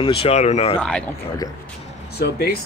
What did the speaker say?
In the shot or not? No, I don't care. Okay. So basically.